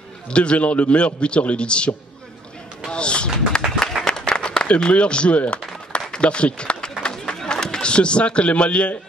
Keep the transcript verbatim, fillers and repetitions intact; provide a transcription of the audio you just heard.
Devenant le meilleur buteur de l'édition et meilleur joueur d'Afrique. Ce sacre, les Maliens.